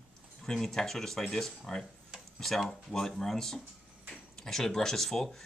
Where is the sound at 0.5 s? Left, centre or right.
Centre.